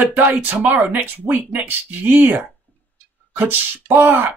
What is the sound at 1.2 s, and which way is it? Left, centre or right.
Speech, right.